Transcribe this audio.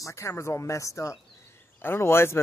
My camera's all messed up. I don't know why it's messed.